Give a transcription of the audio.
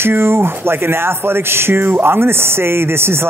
Shoe, like an athletic shoe, I'm gonna say this is